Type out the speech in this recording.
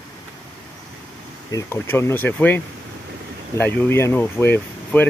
El colchón no se fue, la lluvia no fue fuerte.